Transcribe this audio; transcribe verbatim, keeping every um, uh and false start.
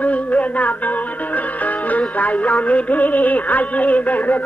نبود. یا می‌بینی حجی.